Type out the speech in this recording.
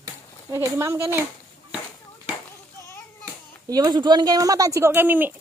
Wis gak dimam kene. Iya wis dudukan kene, Mama tak jikoke Mimi.